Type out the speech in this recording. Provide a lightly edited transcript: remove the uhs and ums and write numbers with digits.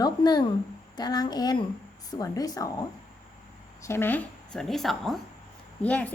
ลบ1กำลัง n ส่วนด้วย 2 ใช่ไหมส่วนด้วย 2 แยก